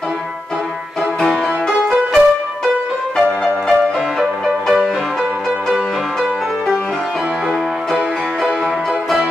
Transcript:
(no speech)